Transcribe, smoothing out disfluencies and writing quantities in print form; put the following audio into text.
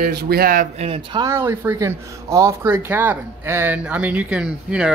Is we have an entirely freaking off-grid cabin, and I mean, you can, you know,